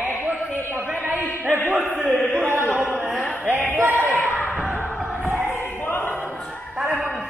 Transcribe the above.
É você, tá vendo aí? É você, é você. É você. Tá levando.